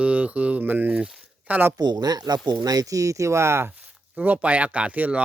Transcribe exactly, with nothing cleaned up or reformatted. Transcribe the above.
คือคือมันถ้าเราปลูกนะ เราปลูกในที่ที่ว่าทั่วไปอากาศที่ร้อน